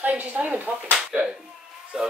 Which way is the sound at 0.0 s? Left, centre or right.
Right.